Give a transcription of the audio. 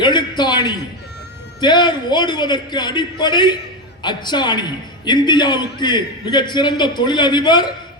எழுத்தாணி. தேர் ஓடுவதற்கு அடிப்படை அச்சாணி. இந்தியாவுக்கு மிகச்சிறந்த தொழிலதிபர்.